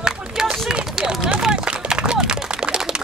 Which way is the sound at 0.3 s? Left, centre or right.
Centre.